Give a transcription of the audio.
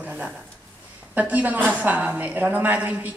Là. Pativano la fame, erano magri.